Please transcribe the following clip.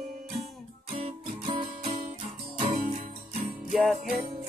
อยากเห็น